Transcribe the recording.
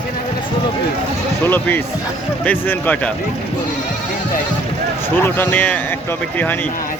16 piece. বেচেছেন কয়টা? 16টা নিয়ে একটা বিক্রি হয়নি।